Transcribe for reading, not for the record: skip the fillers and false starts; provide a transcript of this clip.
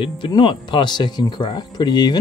But not past second crack, pretty even.